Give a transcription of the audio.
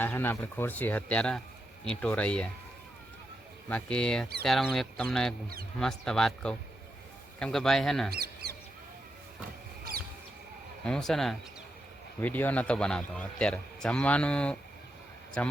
હે ને આપણી ખુરશી અત્યારે ઈંટો રહી છે. બાકી અત્યારે હું એક તમને એક મસ્ત વાત કહું, કેમ કે ભાઈ હે ને હું છે ને વિડીયો નહોતો બનાવતો. અત્યારે જમવાનું.